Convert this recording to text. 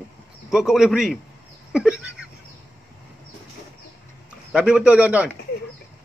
Kok boleh free. Tapi betul tuan-tuan.